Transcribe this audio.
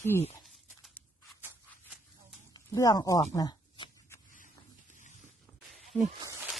ที่เรื่องออกนะ นี่